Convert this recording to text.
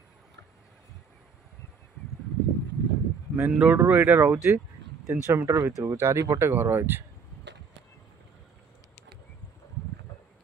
Main ରୋଡ଼ରୁ ଏଇଟା ରହୁଛି 300 metre ଭିତରକୁ, ଚାରିପଟେ ଘର ଅଛି।